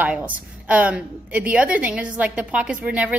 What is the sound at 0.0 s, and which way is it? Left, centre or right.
A woman's voice, centre.